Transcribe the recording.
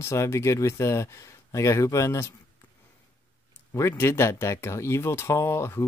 So I'd be good with like a Hoopa in this. Where did that deck go? Yveltal,